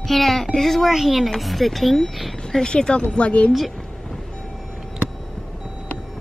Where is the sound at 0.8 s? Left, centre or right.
Centre.